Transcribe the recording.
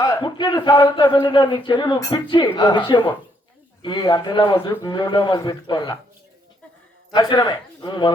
పుట్టిన సాగుతో వెళ్ళిన నీ చెల్లెలు పిచ్చి విషయము ఈ అడ్డనామాలు నిలువునామాలు పెట్టుకోవాలా. తక్షణమే.